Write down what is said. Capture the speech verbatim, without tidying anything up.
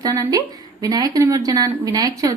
అండి. వినాయక నిమజ్జనాన్ని, వినాయక చవితి.